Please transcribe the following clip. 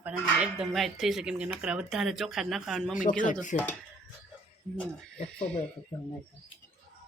પણ એકદમ વ્હાઈટ થઈ છે, કેમ કે નકરા વધારે ચોખા જ નાખવાનું મમ્મીને કીધું હતું. એક ખબર.